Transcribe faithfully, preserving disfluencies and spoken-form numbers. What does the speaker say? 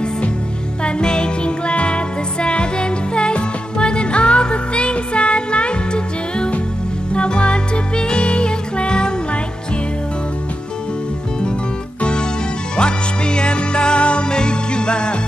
By making glad the saddened face, more than all the things I'd like to do, I want to be a clown like you. Watch me and I'll make you laugh.